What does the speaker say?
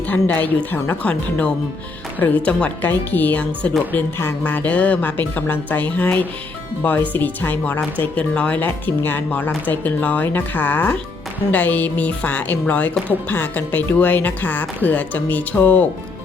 ท่านใดอยู่แถวนครพนม หรือจังหวัดใกล้เคียง สะดวกเดินทางมาเด้อมาเป็นกำลังใจให้บอยสิริชัยหมอลำใจเกินร้อยและทีมงานหมอลำใจเกินร้อยนะคะท่านใดมีฝาเอ็มร้อยก็พกพากันไปด้วยนะคะเผื่อจะมีโชค